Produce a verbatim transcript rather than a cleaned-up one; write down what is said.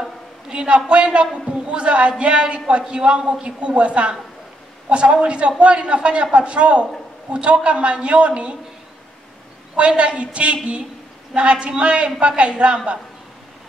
Linakwenda kupunguza ajali kwa kiwango kikubwa sana, kwa sababu litakuwa linafanya patrol kutoka Manyoni kwenda Itigi na hatimaye mpaka Iramba.